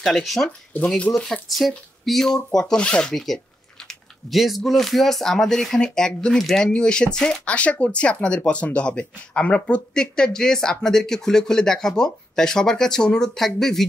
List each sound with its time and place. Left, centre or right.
0.0 s speech: centre
2.0 s speech: centre